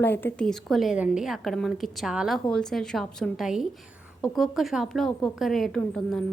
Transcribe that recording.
అయితే తీసుకోలేదండి. అక్కడ మనకి చాలా హోల్సేల్ షాప్స్ ఉంటాయి. ఒక్కొక్క షాప్లో ఒక్కొక్క రేటు ఉంటుందన్నమాట.